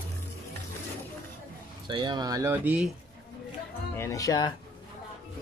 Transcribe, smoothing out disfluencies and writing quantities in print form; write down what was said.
So ayan mga lodi. Ayan na siya.